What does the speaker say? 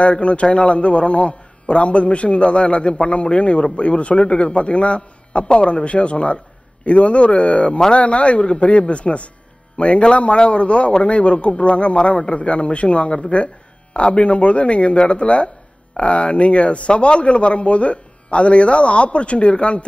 தயாரிக்கணும், சைனாலேருந்து வரணும், ஒரு 50 மிஷின் இருந்தால் தான் எல்லாத்தையும் பண்ண முடியும்னு இவர் சொல்லிட்டு இருக்கிறது பார்த்தீங்கன்னா, அப்பா அவர் அந்த விஷயம் சொன்னார். இது வந்து ஒரு மழைனால இவருக்கு பெரிய பிஸ்னஸ். எங்கெல்லாம் மழை வருதோ உடனே இவரை கூப்பிட்டுருவாங்க மரம் வெட்டுறதுக்கான மிஷின் வாங்குறதுக்கு. அப்படின்னும் பொழுது நீங்கள் இந்த இடத்துல நீங்கள் சவால்கள் வரும்போது அதில் ஏதாவது ஆப்பர்ச்சுனிட்டி இருக்கான்னு.